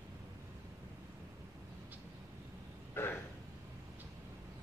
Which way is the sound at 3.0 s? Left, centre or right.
Left.